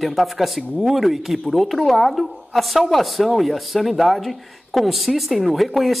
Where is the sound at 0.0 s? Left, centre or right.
Centre.